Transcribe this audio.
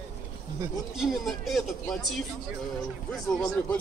Вот именно этот мотив вызвал во мне большой.